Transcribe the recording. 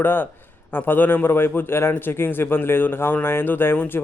కూడా 10వ నెంబర్ వైపు ఎలాంటి చెకింగ్స్ ఇబ్బంది లేదు. కావున నా యందు దయవుంచి.